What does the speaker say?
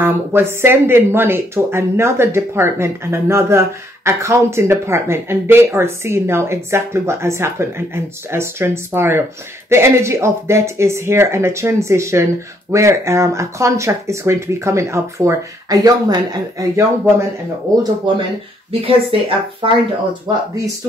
Was sending money to another department and another accounting department, and they are seeing now exactly what has happened and has transpired. The energy of debt is here, and a transition where a contract is going to be coming up for a young man and a young woman and an older woman, because they have found out what these two